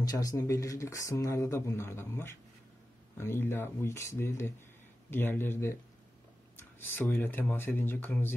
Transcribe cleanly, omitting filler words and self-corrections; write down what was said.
İçerisinde belirli kısımlarda da bunlardan var. Hani illa bu ikisi değil de diğerleri de sıvıyla temas edince kırmızı.